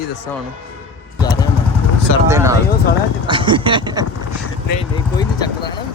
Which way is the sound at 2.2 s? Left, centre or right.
Centre.